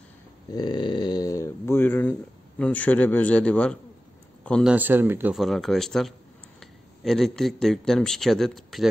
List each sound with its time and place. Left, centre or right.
0.6 s speech: centre
4.7 s speech: centre